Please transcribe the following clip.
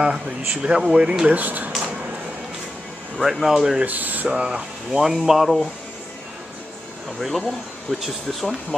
They usually have a waiting list. Right now there is one model available, which is this one,